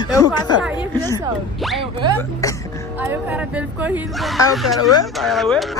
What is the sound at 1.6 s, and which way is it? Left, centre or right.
Zipper, centre.